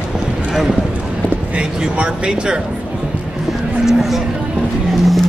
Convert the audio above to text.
Thank you, Mark Painter.